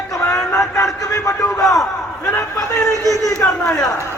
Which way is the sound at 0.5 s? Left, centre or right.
Left.